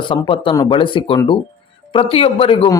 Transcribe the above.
ಸಂಪತ್ತನ್ನು ಬಳಸಿಕೊಂಡು ಪ್ರತಿಯೊಬ್ಬರಿಗೂ.